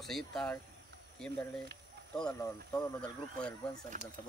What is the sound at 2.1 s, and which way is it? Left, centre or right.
Speech, centre.